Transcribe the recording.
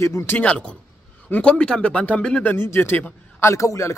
I duŋ tiɲaalu kono. N ko m bi taa m be bantambilindi la niŋ jee teema, ali ka wuli, ali